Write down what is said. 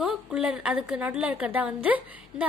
குள்ளே அதுக்கு நடுவில் இருக்கிறதா வந்து இந்த.